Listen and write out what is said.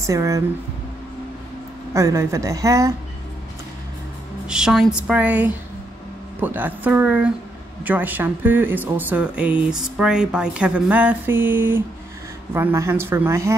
Serum all over the hair. Shine spray, put that through. Dry shampoo is also a spray by Kevin Murphy. Run my hands through my hair.